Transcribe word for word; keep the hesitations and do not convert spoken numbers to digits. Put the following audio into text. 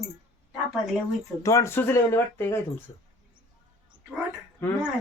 टापरले उचल. तोंड सुजले म्हणजे वाटतंय काय तुमचं? तोंड? हम्म? नाही.